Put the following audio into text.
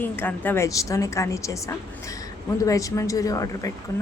ఇంకా అంతా వెజ్తోనే కానీ చేసాం. ముందు veg Manchuria order పెట్టుకున్నాం.